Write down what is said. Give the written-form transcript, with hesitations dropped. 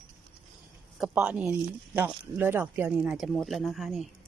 กระเปาะนี่ดอกเหลือดอกเดียวนี่น่าจะหมดแล้วนะคะนี่